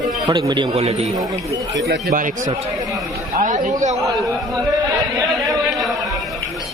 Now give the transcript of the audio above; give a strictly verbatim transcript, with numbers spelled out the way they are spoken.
થોડીક medium quality, બાર એકસઠ.